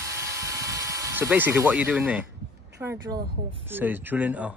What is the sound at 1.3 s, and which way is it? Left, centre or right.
Speech, centre.